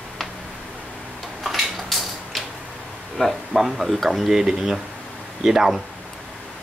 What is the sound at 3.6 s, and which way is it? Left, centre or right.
Speech, centre.